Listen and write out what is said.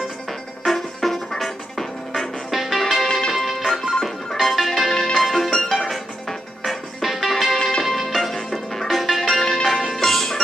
(no speech)